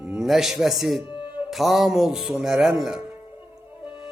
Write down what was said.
Neşvesi tam olsun erenler.